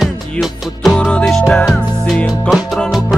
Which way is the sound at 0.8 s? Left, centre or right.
Centre.